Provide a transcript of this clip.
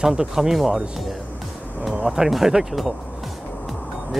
ちゃんと紙もあるしね、うん、当たり前だけど。